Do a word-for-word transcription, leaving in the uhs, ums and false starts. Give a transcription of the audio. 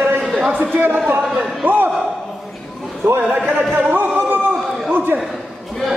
Acceptera inte. Upp! Så ja, räcka, räcka. Upp, upp, upp, upp! Fortsätt!